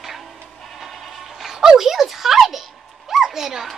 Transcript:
Oh, he was hiding. That little.